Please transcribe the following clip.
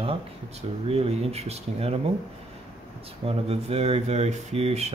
It's a really interesting animal. It's one of the very, very few